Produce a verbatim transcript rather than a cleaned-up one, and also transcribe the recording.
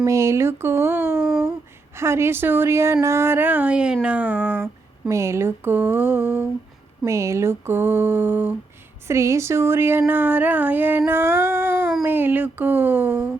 మేలుకో హరి సూర్యనారాయణ మేలుకో మేలుకో శ్రీ సూర్యనారాయణ మేలుకో.